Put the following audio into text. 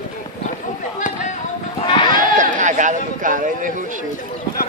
Puta cagada do cara, ele errou o chute.